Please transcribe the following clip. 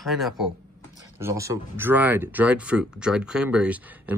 Pineapple. There's also dried fruit, dried cranberries, and